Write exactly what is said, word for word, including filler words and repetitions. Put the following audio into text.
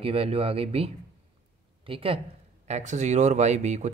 की वैल्यू आ गई बी, ठीक है। एक्स ज़ीरो और वाई बी को।